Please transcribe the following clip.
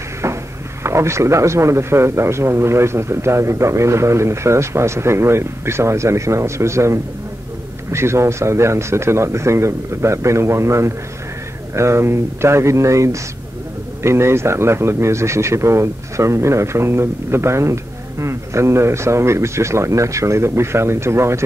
Obviously, that was one of the reasons that David got me in the band in the first place, I think, really, besides anything else, was, which is also the answer to like the thing about being a one man. David needs that level of musicianship or from the band. And so it was just like naturally that we fell into writing.